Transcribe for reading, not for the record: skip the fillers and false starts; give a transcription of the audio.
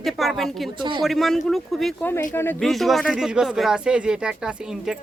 পারবেন, কিন্তু পরিমাণগুলো খুবই কম, এই কারণে দ্রুত 20 গজ 30 অর্ডার করতে হবে। গজ করে আছে। এই যে এটা একটা আছে ইনটেক।